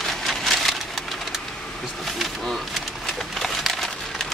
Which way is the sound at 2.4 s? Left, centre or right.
Centre.